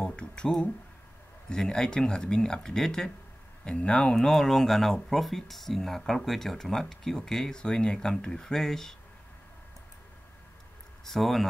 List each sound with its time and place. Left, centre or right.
0.0 s a sound: left
1.5 s speech: centre
11.1 s speech: centre